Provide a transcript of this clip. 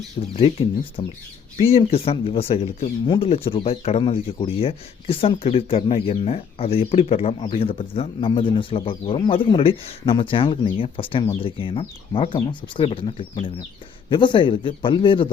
இது breaking news Tamil. PM Kisan விவசாயிகளுக்கு 3 லட்சம் ரூபாய் கடன் அளிக்கக்கூடிய கிசான் கிரெடிட் கார்டுனா என்ன, அதை எப்படி பெறலாம் அப்படிங்கிறத பற்றி தான் நம்ம இந்த நியூஸில் பார்க்க போகிறோம். அதுக்கு முன்னாடி நம்ம சேனலுக்கு நீங்கள் ஃபஸ்ட் டைம் வந்திருக்கீங்கன்னா மறக்காமல் சப்ஸ்கிரைப் பட்டனை கிளிக் பண்ணிடுங்க. விவசாயிகளுக்கு பல்வேறு